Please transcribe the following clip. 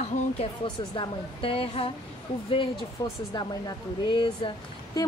Marrom, que é forças da Mãe Terra, o verde, forças da Mãe Natureza.